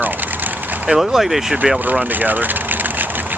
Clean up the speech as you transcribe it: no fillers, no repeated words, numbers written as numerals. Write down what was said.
They look like they should be able to run together.